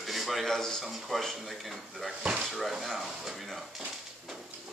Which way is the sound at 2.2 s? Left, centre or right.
Right.